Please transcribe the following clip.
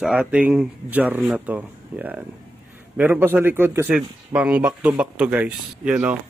Sa ating jar na to. Yan. Meron pa sa likod kasi pang back to back to, guys. Yan o.